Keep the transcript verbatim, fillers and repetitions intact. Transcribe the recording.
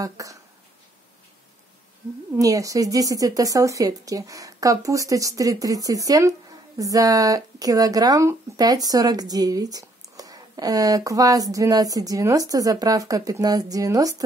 Так. Не, шесть десять это салфетки. Капуста четыре тридцать семь за килограмм пять сорок девять. Квас двенадцать девяносто, заправка пятнадцать девяносто.